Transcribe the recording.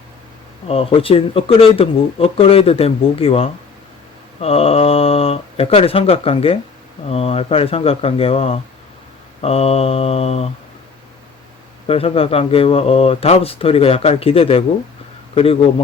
훨씬 업그레이드 된 무기와 약간의 삼각관계와 다음 스토리가 약간 기대되고 그리고.